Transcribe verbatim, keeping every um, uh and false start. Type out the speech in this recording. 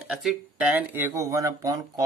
ऐसे टेन ए को one upon.